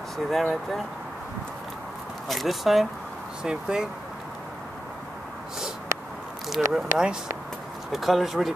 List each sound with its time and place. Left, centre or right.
0.3 s speech: centre
2.2 s speech: centre
3.4 s speech: centre
6.5 s speech: centre
7.9 s speech: centre